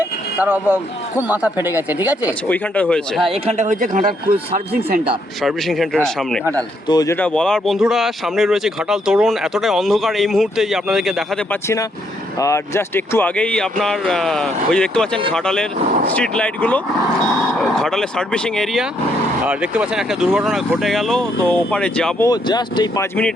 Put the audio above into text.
তার খুব মাথা ফেটে গেছে, ঠিক আছে। আচ্ছা, ওইখানটা হয়েছে। হ্যাঁ, এখানটা হয়েছে ঘাটাল servicing centre. Servicing সেন্টারের সামনে। ঘাটাল। তো যেটা বলার বন্ধুরা, সামনে রয়েছে ঘাটাল তোরণ। এতটাই অন্ধকার এই মুহূর্তে যে আপনাদেরকে দেখাতে পাচ্ছি না। আর জাস্ট একটু আগেই আপনার ওই দেখতে পাচ্ছেন ঘাটালের স্ট্রিট লাইটগুলো, ঘাটালের সার্ভিসিং এরিয়া। আর দেখতে পাচ্ছেন একটা দুর্ঘটনা ঘটে গেল, তো ওপারে যাব জাস্ট এই 5 মিনিট।